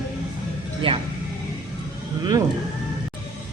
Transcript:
Yeah.